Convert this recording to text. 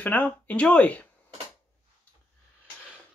For now, enjoy!